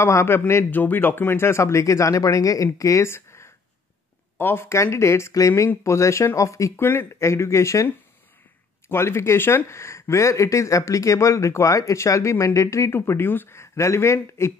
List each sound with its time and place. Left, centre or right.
0.0 s speech: left
0.7 s speech: left
3.1 s a sound: left
4.4 s speech: left
4.6 s speech: left
6.8 s speech: left
13.6 s speech: left